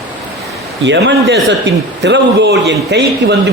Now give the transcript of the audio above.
யமன் தேசத்தின் திறவுகோல் என் கைக்கு வந்து